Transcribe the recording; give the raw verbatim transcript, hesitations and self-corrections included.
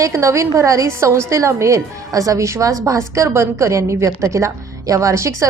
एक नवीन भरारी संस्थेला मिळेल, असा विश्वास भास्कर बनकर यांनी व्यक्त केला. या वार्षिक.